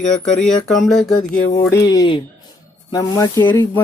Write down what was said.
ಕರಿಯ ಕಂಬ್ಳೆ ಗದ್ಗೆ ಓಡಿ ನಮ್ಮ ಕೇರಿಗೆ.